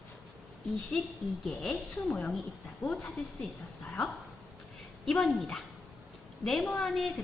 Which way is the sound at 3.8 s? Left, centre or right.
Left.